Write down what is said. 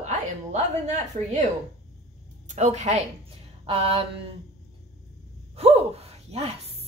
I am loving that for you. Okay. Whew, yes.